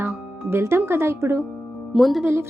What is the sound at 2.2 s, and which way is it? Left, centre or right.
Speech, right.